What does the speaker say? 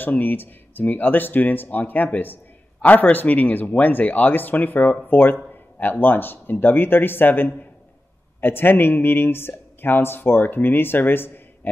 Needs to meet other students on campus. Our first meeting is Wednesday, August 24th at lunch in W37. Attending meetings counts for community service.